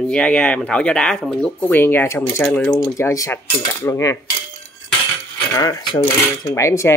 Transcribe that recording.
Mình ra mình thổi cho đá xong mình rút cái viên ra, xong mình sơn luôn, mình chơi sạch luôn ha. Đó, sơn 7MC.